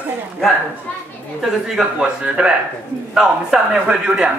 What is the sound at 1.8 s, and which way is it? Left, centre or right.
A man's voice, centre.